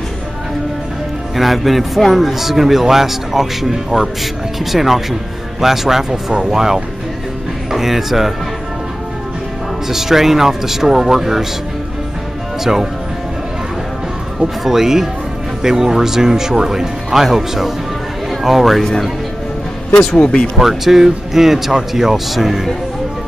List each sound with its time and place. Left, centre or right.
1.3 s a man's voice: centre
9.8 s speech: centre
14.4 s a man's voice: centre
20.2 s speech: left
20.5 s speech: centre